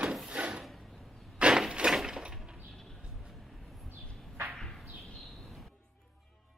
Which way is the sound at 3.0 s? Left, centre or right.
Centre.